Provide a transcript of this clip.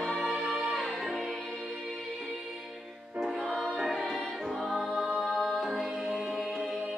Pure and holy.